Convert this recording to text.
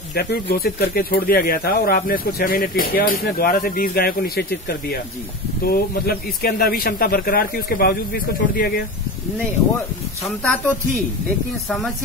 Depute घोषित करके छोड़ दिया गया था और आपने इसको 6 महीने ट्रीट किया और इसने दोबारा से 20 गायों को निषेचित कर दिया। जी। तो मतलब इसके अंदर भी क्षमता बरकरार थी, उसके बावजूद भी इसको छोड़ दिया गया? नहीं, वो क्षमता तो थी लेकिन समस्या।